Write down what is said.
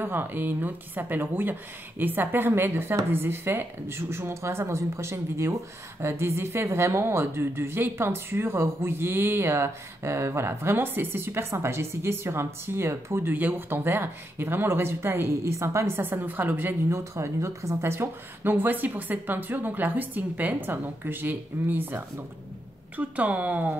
Et une autre qui s'appelle Rouille, et ça permet de faire des effets, je vous montrerai ça dans une prochaine vidéo, des effets vraiment de vieilles peintures rouillées, voilà, vraiment c'est super sympa. J'ai essayé sur un petit pot de yaourt en verre et vraiment le résultat est sympa, mais ça nous fera l'objet d'une autre présentation. Donc voici pour cette peinture, donc la Rusting Paint, donc que j'ai mise donc tout en